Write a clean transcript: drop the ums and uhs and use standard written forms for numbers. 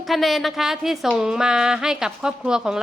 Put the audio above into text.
คะแนนนะคะที่ส่งมาให้กับครอบครัวของ